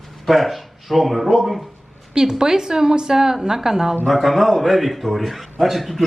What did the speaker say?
Перше, що ми робимо? Підписуємося на канал. На канал В Вікторія. Значить, тут.